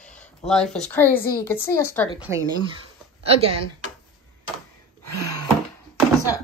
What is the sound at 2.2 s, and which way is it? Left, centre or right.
Speech, centre.